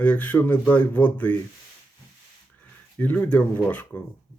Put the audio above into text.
А якщо не дай води, і людям важко.